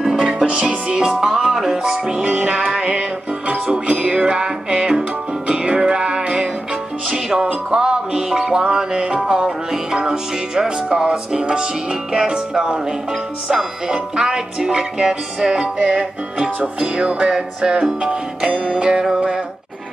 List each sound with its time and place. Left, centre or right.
0.0 s music: centre
0.5 s music: right
13.5 s speech: centre
16.4 s music: right